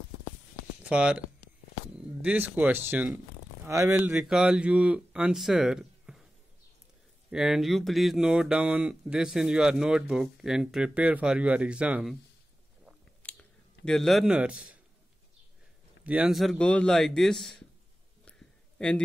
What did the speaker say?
For this question, I will recall you answer and you please note down this in your notebook and prepare for your exam. Dear learners, the answer goes like this. In the